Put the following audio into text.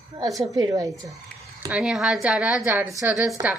असं फिरवायचं आणि हा जरा जाडसरच टाक.